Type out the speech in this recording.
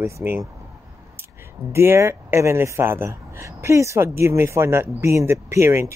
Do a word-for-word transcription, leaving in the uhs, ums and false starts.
With me. Dear Heavenly Father, please forgive me for not being the parent.